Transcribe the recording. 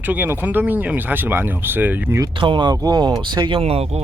쪽에는 콘도미니엄이 사실 많이 없어요. 뉴타운하고 세경하고.